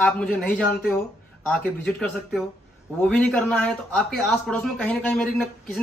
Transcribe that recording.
आप मुझे नहीं जानते हो, आके विजिट कर सकते हो। वो भी नहीं करना है तो आपके आस पड़ोस में कहीं ना कहीं मेरी किसी।